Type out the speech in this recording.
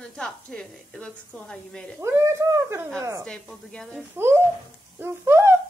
The top too. It looks cool how you made it. What are you talking about? How it's stapled together. You fool! You fool!